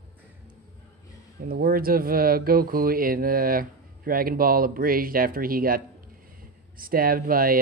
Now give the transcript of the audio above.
In the words of Goku in Dragon Ball Abridged, after he got stabbed by